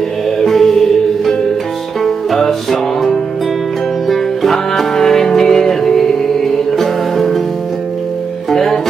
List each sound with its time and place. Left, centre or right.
0.4 s music: centre
8.5 s music: centre